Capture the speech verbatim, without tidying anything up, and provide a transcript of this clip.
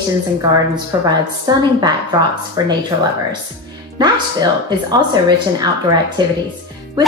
And gardens provide stunning backdrops for nature lovers. Nashville is also rich in outdoor activities, with